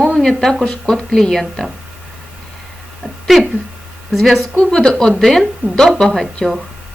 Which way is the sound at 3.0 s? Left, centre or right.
Centre.